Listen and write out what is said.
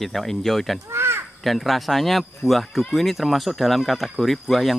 Kita enjoy dan rasanya buah duku ini termasuk dalam kategori buah yang